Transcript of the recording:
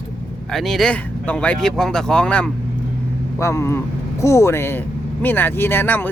อันนี้เด้ต้องไหวพริบของตะของนำ ว่า ครูนี่มีหน้าที่แนะนำ